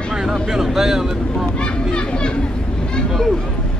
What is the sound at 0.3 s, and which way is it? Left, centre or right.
Speech, centre.